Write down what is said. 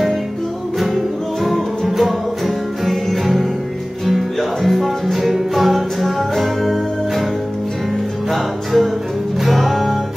ก็ไม่รู้บอกที อยากฟังจากปากเธอ หากเธอรัก